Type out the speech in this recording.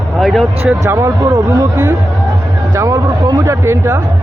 আর এটা হচ্ছে জামালপুর অভিমুখী জামালপুর কমিউটার ট্রেনটা।